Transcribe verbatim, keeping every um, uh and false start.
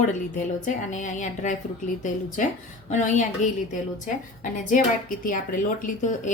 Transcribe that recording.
લીધેલો છે અને અહીંયા ડ્રાયફ્રૂટ લીધેલું છે અને અહીંયા ઘી લીધેલું છે. અને જે વાટકીથી આપણે લોટ લીધો એ.